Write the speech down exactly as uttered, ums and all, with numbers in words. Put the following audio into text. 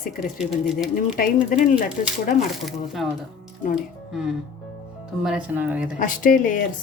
Crispy ಬಂದಿದೆ. ನಿಮ್ಗೆ time ಇದ್ದರೆ ನೀವು ಲಟ್ಟಸ್ ಕೂಡ ಮಾಡ್ಕೋಬಹುದು. ಹೌದು. ನೋಡಿ. ಹ್ಞೂ, ತುಂಬಾ ಚೆನ್ನಾಗಿದೆ. ಅಷ್ಟೇ ಲೇಯರ್ಸ್.